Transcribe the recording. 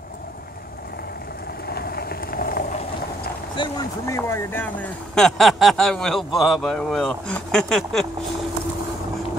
Say one for me while you're down there. I will, Bob, I will.